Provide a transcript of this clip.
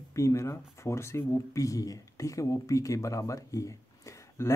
P मेरा force है वो P ही है, ठीक है, वो P के बराबर ही है।